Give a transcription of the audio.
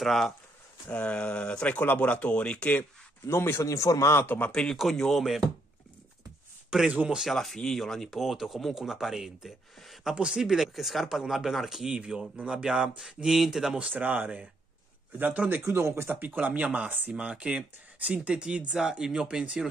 tra i collaboratori, che non mi sono informato, ma per il cognome presumo sia la figlia o la nipote o comunque una parente. Ma possibile che Scarpa non abbia un archivio, non abbia niente da mostrare? D'altronde chiudo con questa piccola mia massima che sintetizza il mio pensiero.